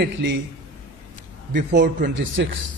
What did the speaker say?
Before 26th.